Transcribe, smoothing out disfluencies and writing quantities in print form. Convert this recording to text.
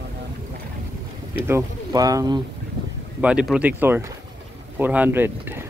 Ito, pang body protector, 400.